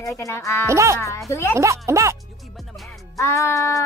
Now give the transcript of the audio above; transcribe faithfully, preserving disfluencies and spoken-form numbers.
Ay, kanang, ah, Hindi. ah, Juliet? Hindi, hindi. Ah...